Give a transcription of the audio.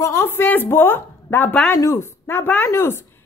On Facebook, that bad news. That bad news.